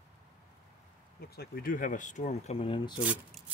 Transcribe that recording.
Looks like we do have a storm coming in, so